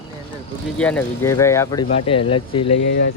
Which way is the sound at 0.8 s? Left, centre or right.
Centre.